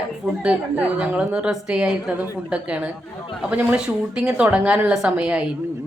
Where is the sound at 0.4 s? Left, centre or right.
Centre.